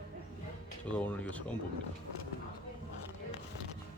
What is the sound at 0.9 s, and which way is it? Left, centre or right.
Speech, centre.